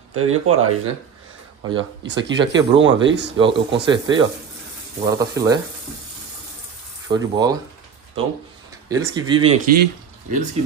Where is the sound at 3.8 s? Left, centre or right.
Centre.